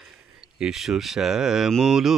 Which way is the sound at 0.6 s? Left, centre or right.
Centre.